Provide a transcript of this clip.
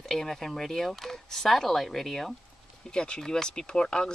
AM/FM radio, satellite radio. You've got your USB port, aux.